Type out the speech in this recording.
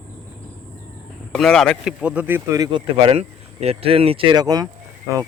আপনারা আরেকটি পদ্ধতি তৈরি করতে পারেন, যে ট্রের নিচে এরকম।